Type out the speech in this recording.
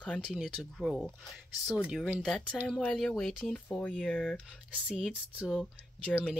continue to grow. So during that time, while you're waiting for your seeds to germinate,